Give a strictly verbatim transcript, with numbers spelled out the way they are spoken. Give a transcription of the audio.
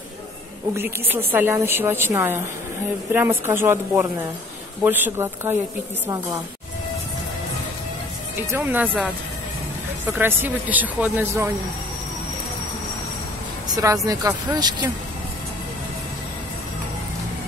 Углекисло-соляно-щелочная. Прямо скажу, отборная. Больше глотка я пить не смогла. Идем назад по красивой пешеходной зоне. С разные кафешки.